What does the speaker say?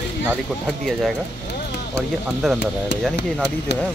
नाली को ढक दिया जाएगा और ये अंदर अंदर रहेगा, यानी कि ये नाली जो है।